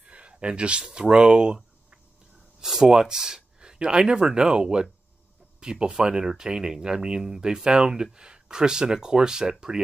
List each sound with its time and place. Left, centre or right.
0.0 s speech: right